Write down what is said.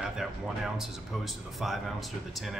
Have that 1 ounce as opposed to the 5 ounce or the 10